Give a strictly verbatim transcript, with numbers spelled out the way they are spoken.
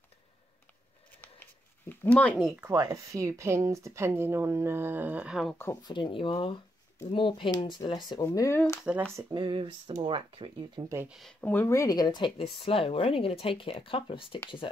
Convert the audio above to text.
You might need quite a few pins depending on uh, how confident you are. The more pins, the less it will move. The less it moves, the more accurate you can be. And we're really gonna take this slow. We're only gonna take it a couple of stitches at